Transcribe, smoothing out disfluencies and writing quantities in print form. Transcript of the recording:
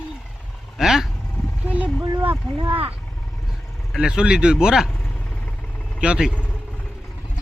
હે? બોલવા ભલવા. એટલે શું લીધું? બોરા ક્યાંથી?